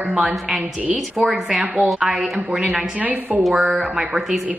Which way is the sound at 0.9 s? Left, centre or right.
Centre.